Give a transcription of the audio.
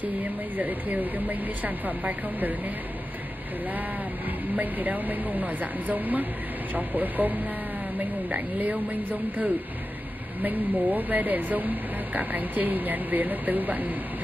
Chị mới giới thiệu cho mình cái sản phẩm bạch không đỡ nè. Thế là mình thì đâu mình cũng nói dán dùng á, sau cuối cùng là mình cũng đánh liều mình dùng thử, mình mua về để dùng, các anh chị nhân viên nó tư vấn.